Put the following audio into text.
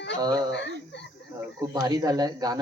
खूप भारी झालंय गाणं.